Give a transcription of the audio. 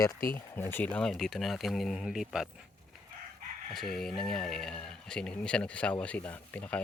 30, nan sila ngayon. Dito na natin nilipat. Kasi nangyari, kasi minsan nagsasawa sila, pinakain.